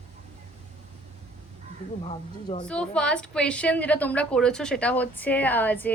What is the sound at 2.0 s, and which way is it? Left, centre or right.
Speech, left.